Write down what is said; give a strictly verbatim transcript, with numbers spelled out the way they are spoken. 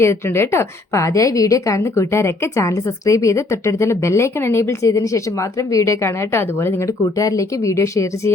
ചെയ്തിട്ടുണ്ട് കേട്ടോ. അപ്പോൾ ആദ്യമായി വീഡിയോ കാണുന്ന കൂട്ടുകാരൊക്കെ ചാനൽ സബ്സ്ക്രൈബ് ചെയ്ത് തൊട്ടടുത്തുള്ള bell icon enable ചെയ്തതിന് ശേഷം മാത്രം വീഡിയോ കാണാം കേട്ടോ. അതുപോലെ നിങ്ങളുടെ കൂട്ടുകാരിലേക്ക് വീഡിയോ ഷെയർ ചെയ്യാൻ.